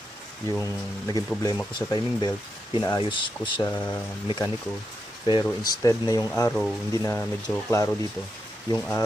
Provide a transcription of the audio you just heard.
Yung naging problema ko sa timing belt, pinaayos ko sa mekaniko. Pero instead na yung arrow, hindi na medyo klaro dito. Yung